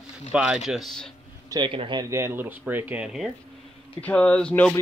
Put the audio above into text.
By just taking our handy dandy little spray can here, because nobody